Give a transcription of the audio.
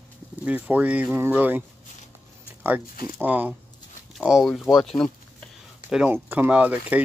Before you even really, I always watching them. They don't come out of the cage.